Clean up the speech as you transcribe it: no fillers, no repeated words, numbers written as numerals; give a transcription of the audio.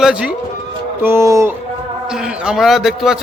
চলেছি। তো আমরা দেখতে পাচ্ছি।